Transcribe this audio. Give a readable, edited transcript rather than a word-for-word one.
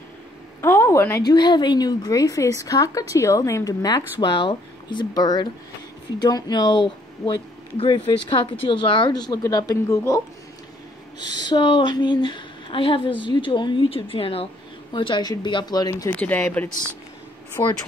Oh, and I do have a new gray-faced cockatiel named Maxwell. He's a bird. If you don't know what gray-faced cockatiels are, just look it up in Google. So, I mean, I have his own YouTube channel, which I should be uploading to today, but it's 4:20.